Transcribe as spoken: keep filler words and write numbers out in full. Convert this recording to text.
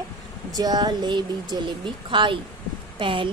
जलेबी जलेबी खाई। पहली।